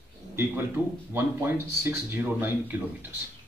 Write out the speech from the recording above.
Equal to 1.609 kilometers.